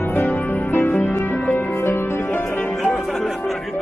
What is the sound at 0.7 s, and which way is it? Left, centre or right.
Music, left.